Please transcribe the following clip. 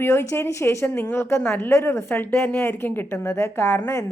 ഉപയോഗിച്ചതിന് ശേഷം നിങ്ങൾക്ക് നല്ലൊരു റിസൾട്ട് തന്നെയായിരിക്കും കിട്ടുന്നത്. കാരണം.